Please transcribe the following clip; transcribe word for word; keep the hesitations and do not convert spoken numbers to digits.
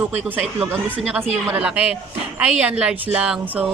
Suki ko sa itlog. Ang gusto niya kasi yung malalaki. Ayan, large lang. So,